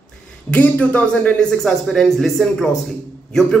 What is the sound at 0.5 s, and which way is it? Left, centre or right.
Speech, centre.